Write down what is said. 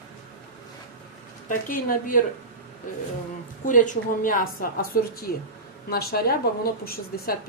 Такий набір курячого м'яса асорті «Наша ряба», воно по 65.